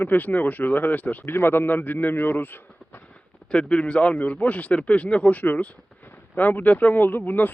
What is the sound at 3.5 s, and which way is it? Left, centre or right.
A man's voice, centre.